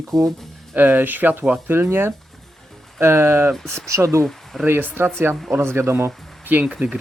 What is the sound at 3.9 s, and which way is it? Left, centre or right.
Speech, right.